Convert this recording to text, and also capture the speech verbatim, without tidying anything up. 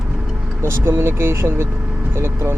Lost communication with electronic.